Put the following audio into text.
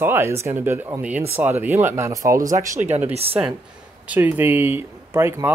is going to be on the inside of the inlet manifold is actually going to be sent to the brake